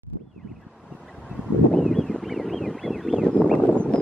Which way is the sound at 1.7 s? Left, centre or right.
Centre.